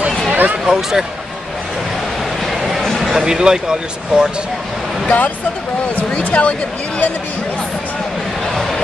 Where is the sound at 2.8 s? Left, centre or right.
Centre.